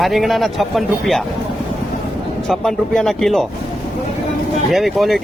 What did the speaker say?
આ રીંગણાના 56 રૂપિયા, 56 રૂપિયાના કિલો, જેવી ક્વોલિટી.